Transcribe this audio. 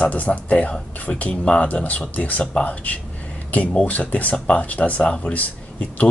Na terra, que foi queimada na sua terça parte. Queimou-se a terça parte das árvores e